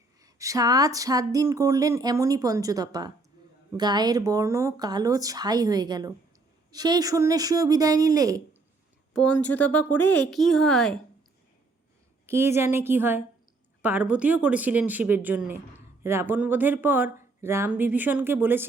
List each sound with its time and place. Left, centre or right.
0.2 s speech: centre
9.1 s speech: centre
12.3 s speech: centre